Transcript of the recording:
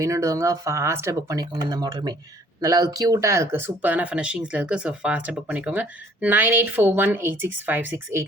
வேணுன்றவங்க ஃபாஸ்ட்டாக புக் பண்ணிக்கோங்க. இந்த மாடலுமே நல்லா க்யூட்டாக இருக்குது, சூப்பரான ஃபினிஷிங்ஸில் இருக்குது. ஸோ ஃபாஸ்ட்டாக புக் பண்ணிக்கோங்க. 98418656.